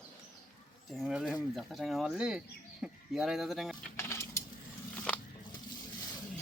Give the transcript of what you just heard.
ট্যাংরা যাতা ট্যাংরা মারলি ইয়ারাই দাদা ট্যাংরা।